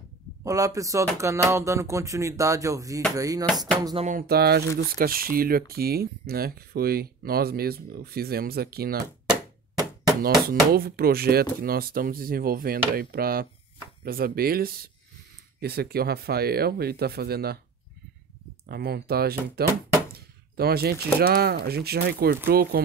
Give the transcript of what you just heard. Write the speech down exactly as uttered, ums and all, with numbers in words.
Olá pessoal do canal, dando continuidade ao vídeo aí, nós estamos na montagem dos caixilhos aqui, né, que foi nós mesmos fizemos aqui na no nosso novo projeto que nós estamos desenvolvendo aí para as abelhas. Esse aqui é o Rafael, ele tá fazendo a, a montagem então. Então a gente já, a gente já recortou como